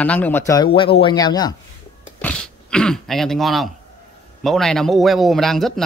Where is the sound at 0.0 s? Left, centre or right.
Centre.